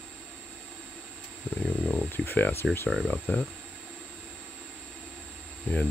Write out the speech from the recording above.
We go a little too fast here. Sorry about that. And